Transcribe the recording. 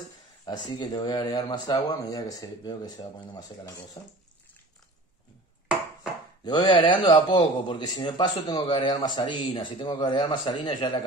Así que le voy a agregar más agua a medida que veo que se va poniendo más seca la cosa. Le voy agregando de a poco, porque si me paso tengo que agregar más harina. Si tengo que agregar más harina ya la